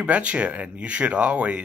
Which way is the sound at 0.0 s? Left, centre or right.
Right.